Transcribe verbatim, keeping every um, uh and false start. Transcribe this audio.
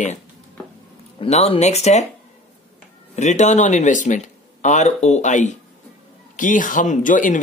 हैं। Now next है return on investment, R O I, कि हम जो।